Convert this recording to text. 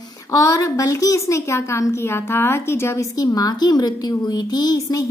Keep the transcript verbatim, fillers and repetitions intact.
और बल्कि इसने क्या काम किया था कि जब इसकी माँ की मृत्यु हुई थी, इसने।